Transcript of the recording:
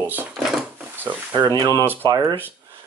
So, a pair of needle nose pliers.